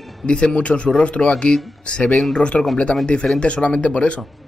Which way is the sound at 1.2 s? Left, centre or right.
Centre.